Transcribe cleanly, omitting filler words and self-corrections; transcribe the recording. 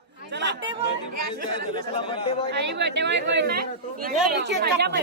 आणि birthday boy कोण नाही इथे यांची मजा.